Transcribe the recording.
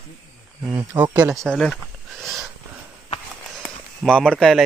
ఓకేలే, సైలెంట్. మామిడికాయలు.